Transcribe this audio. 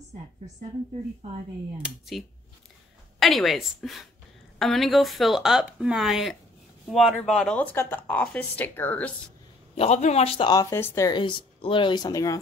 Set for 7:35 a.m. See? Anyways, I'm going to go fill up my water bottle. It's got the Office stickers. You all haven't watched The Office. There is literally something wrong.